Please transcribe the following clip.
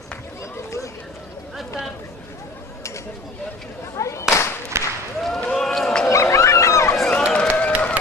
À table.